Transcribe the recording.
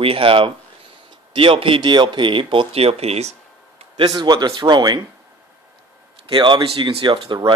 We have DLP, DLP, both DLPs. This is what they're throwing. Okay, obviously you can see off to the right.